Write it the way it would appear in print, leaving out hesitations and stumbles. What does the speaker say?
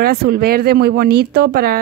Azul verde, muy bonito para